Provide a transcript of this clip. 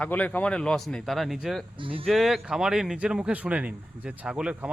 ছাগলের খামারে লস নেই, তারা নিজে নিজে খামারে নিজের মুখে শুনে নিন যে ছাগলের খামার।